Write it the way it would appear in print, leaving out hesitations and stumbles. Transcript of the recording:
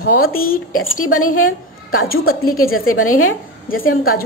बहुत ही टेस्टी बने हैं, काजू कतली के जैसे बने हैं। जैसे हम काजू